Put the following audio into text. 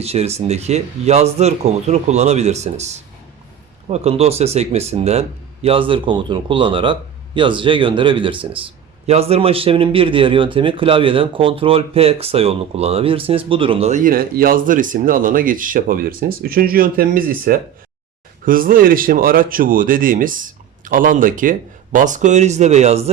içerisindeki yazdır komutunu kullanabilirsiniz. Bakın, dosya sekmesinden yazdır komutunu kullanarak yazıcıya gönderebilirsiniz. Yazdırma işleminin bir diğer yöntemi klavyeden Ctrl P kısa yolunu kullanabilirsiniz. Bu durumda da yine yazdır isimli alana geçiş yapabilirsiniz. Üçüncü yöntemimiz ise hızlı erişim araç çubuğu dediğimiz alandaki baskı ön izle ve yazdır.